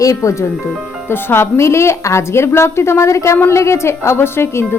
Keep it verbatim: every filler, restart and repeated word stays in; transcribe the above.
এই পর্যন্ত। তো সব মিলিয়ে আজকের ব্লগটি তোমাদের কেমন লেগেছে অবশ্যই কিন্তু।